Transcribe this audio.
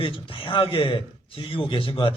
좀 다양하게 즐기고 계신 것 같아요.